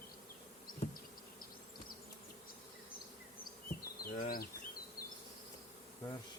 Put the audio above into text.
Так. Перший.